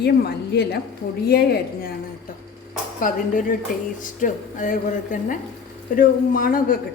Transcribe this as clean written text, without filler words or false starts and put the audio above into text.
ഈ മല്ലിയില പൊടിയായി അരിഞ്ഞാണ് കേട്ടോ. അപ്പം അതിന്റെ ഒരു ടേസ്റ്റും അതേപോലെ തന്നെ ഒരു മണമൊക്കെ കിട്ടും.